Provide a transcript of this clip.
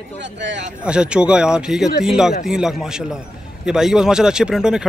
अच्छा चोगा यार, ठीक है, 3 लाख, 3 लाख माशाल्लाह। ये भाई के पास माशाल्लाह अच्छे प्रिंटों में।